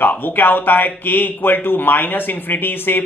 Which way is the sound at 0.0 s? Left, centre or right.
Left.